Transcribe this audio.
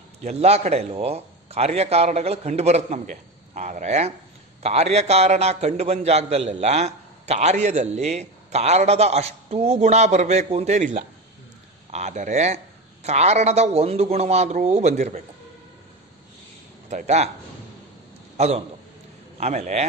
ಎಲ್ಲ ಕಡೆಯಲ್ಲೂ ಕಾರ್ಯಕಾರಣಗಳು ಕಂಡು ಬರುತ್ತೆ ನಮಗೆ. ಆದರೆ ಕಾರ್ಯಕಾರಣ ಕಂಡು ಬಂದ ಜಾಗದಲ್ಲೆಲ್ಲ ಕಾರ್ಯದಲ್ಲಿ ಕಾರಣದ ಅಷ್ಟೂ ಗುಣ ಬರಬೇಕು ಅಂತೇನಿಲ್ಲ. ಆದರೆ ಕಾರಣದ ಒಂದು ಗುಣವಾದರೂ ಬಂದಿರಬೇಕು, ಗೊತ್ತಾಯ್ತಾ? ಅದೊಂದು. ಆಮೇಲೆ.